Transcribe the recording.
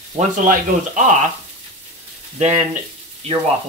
Once the light goes off, then your waffle